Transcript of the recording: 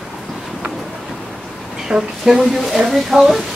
Okay, can we do every color?